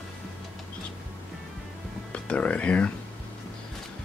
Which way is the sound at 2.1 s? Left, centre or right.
Left.